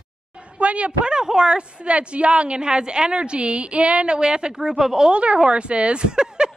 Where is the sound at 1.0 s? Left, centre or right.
Right.